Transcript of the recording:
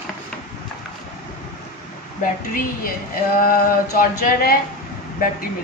Battery, charger है, battery.